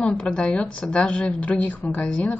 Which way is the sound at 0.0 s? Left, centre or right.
Centre.